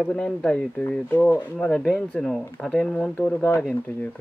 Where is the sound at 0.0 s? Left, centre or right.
Centre.